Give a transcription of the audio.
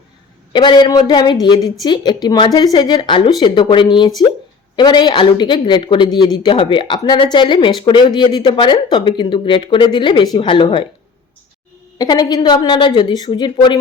এবার এর মধ্যে আমি দিয়ে দিচ্ছি একটি মাঝারি সাইজের আলু সেদ্ধ করে নিয়েছি। এবার এই আলুটিকে গ্রেট করে দিয়ে দিতে হবে। আপনারা চাইলে মেশ করেও দিয়ে দিতে পারেন, তবে কিন্তু গ্রেট করে দিলে বেশি ভালো হয়। এখানে কিন্তু আপনারা যদি সুজির পরিমাণ